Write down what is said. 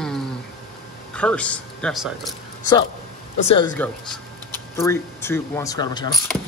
Curse Death Scyther. So, let's see how this goes. 3, 2, 1, subscribe to my channel.